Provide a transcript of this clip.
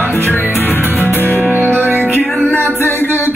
Country, but you cannot take the